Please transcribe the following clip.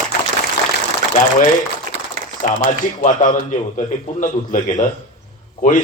त्यामुळे सामाजिक वातावरण जे होतं ते पूर्ण धुतलं गेलं. कोळी.